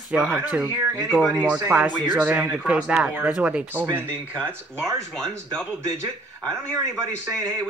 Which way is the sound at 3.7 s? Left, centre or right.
Right.